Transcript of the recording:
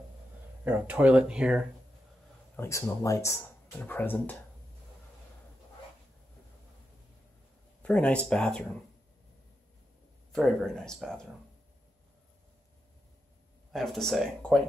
Aerotoilet here. I like some of the lights that are present. Very nice bathroom. Very, very nice bathroom. I have to say, quite